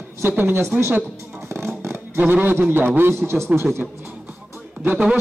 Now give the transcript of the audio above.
Все, кто меня слышит, говорю один я, вы сейчас слушаете. Для того,